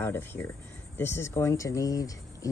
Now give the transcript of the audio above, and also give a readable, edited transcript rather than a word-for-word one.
Out of here. This is going to need,